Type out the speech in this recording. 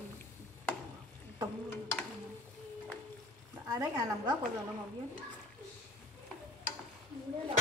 Tống luôn. Ai đấy ai làm gốc bao giờ đâu mà biết.